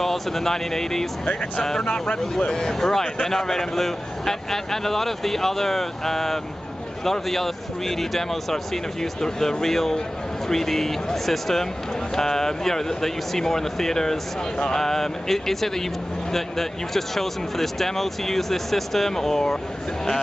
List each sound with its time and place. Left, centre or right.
0.0 s speech: centre